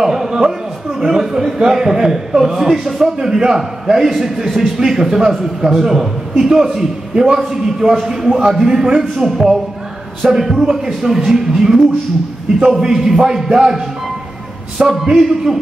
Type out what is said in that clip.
Olha que esse programa. Eu vou explicar por quê. Então, você deixa só terminar, aí você explica, você faz a sua explicação. Então, assim, eu acho o seguinte, eu acho que a diretoria do São Paulo, sabe, por uma questão de luxo e talvez de vaidade, sabendo que o